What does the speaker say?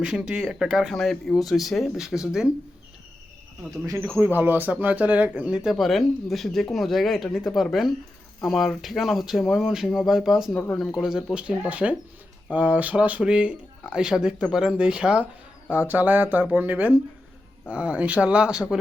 মেশিনটি একটা কারখানায় ইউজ হয়েছে বেশ কিছুদিন। তো মেশিনটি খুবই ভালো আছে, আপনারা চাইলে নিতে পারেন, দেশের যে কোনো জায়গায় এটা নিতে পারবেন। আমার ঠিকানা হচ্ছে ময়মনসিংহ বাইপাস, নটরডেম কলেজের পশ্চিম পাশে। সরাসরি আইসা দেখতে পারেন, দেখা চালায়া তারপর নেবেন। ইনশাল্লাহ আশা করি।